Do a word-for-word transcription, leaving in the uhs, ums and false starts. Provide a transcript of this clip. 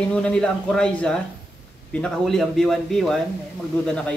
Inuna nila ang Coryza, pinakahuli ang B one B one, eh, magduda na kayo.